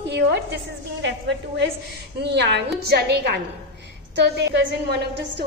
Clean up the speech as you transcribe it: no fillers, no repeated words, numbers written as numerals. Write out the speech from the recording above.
Here this is being referred to as Niyani Jalega Nahi. So because in one of the